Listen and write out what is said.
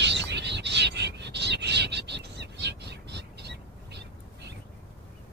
(no speech)